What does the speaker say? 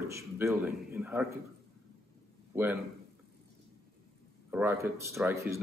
Building in Kharkiv when a rocket struck his.